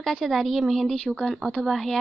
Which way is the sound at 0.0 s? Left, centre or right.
Centre.